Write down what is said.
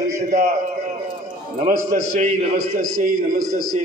संस्थिता नमस्तस्यै नमस्तस्यै नमस्तस्यै।